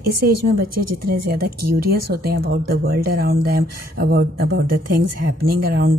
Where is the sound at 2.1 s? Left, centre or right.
Right.